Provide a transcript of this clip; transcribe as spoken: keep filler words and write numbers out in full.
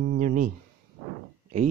Ninyo ni.